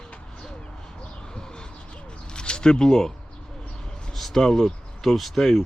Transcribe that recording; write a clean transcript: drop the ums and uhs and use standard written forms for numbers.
Стебло стало товсте і.